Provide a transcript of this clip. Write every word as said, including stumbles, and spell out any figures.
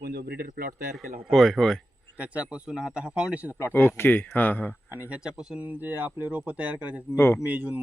आपण जो breeder plot तयार केला होता, होय होय त्याच्यापासून आता हा foundation plot. Okay, हां हां. आणि ह्याच्यापासून जे आपले रोपं तयार करायचे हो. मे जून.